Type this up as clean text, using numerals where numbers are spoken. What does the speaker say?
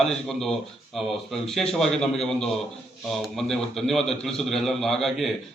ಕಾಲೇಜಿಗೊಂದು ವಿಶೇಷವಾಗಿ ನಮಗೆ ಒಂದು ಮೊನ್ನೆ ಒಂದು ಧನ್ಯವಾದ ತಿಳಿಸಿದ್ರು ಎಲ್ಲರನ್ನು. ಹಾಗಾಗಿ.